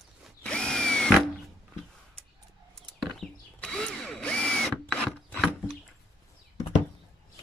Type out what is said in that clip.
(no speech)